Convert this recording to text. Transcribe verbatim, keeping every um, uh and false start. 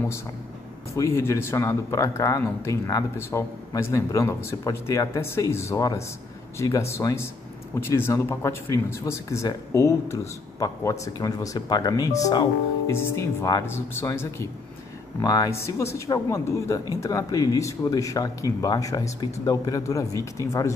Promoção. Fui redirecionado para cá, não tem nada, pessoal, mas lembrando, ó, você pode ter até seis horas de ligações utilizando o pacote freemium. Se você quiser outros pacotes aqui onde você paga mensal, existem várias opções aqui. Mas se você tiver alguma dúvida, entra na playlist que eu vou deixar aqui embaixo a respeito da operadora V I, que tem vários